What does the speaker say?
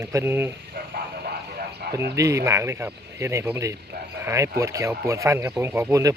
เพิ่นดีมากเลยครับเฮ็ดให้ผมได้หายปวดแขวปวดฟันครับผมขอบคุณเด้อ.